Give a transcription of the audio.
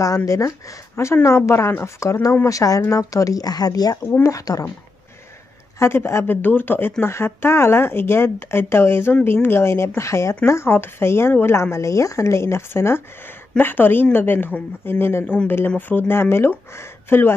عندنا عشان نعبر عن أفكارنا ومشاعرنا بطريقة هادية ومحترمة. هتبقى بتدور طاقتنا حتى على إيجاد التوازن بين جوانب حياتنا عاطفيا والعملية. هنلاقي نفسنا محتارين ما بينهم، إننا نقوم باللي مفروض نعمله في الوقت.